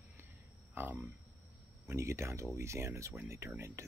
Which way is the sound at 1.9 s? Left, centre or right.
Right.